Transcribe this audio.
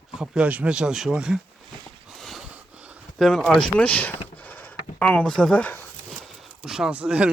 Kapıyı açmaya çalışıyor bakın. Demin açmış ama bu sefer bu şansı vermiyor.